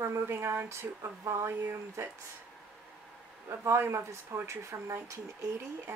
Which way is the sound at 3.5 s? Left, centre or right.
Right.